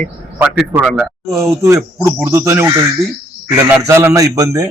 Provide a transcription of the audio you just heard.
పట్టించుకోవడం. అవుతూ ఎప్పుడు బురదతోనే ఉంటుంది. ఇది ఇక్కడ నడచాలన్నా ఇబ్బందే.